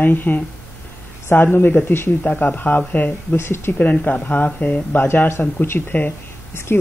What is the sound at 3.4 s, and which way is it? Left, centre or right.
Speech, left.